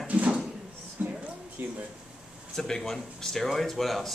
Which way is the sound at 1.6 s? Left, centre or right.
Right.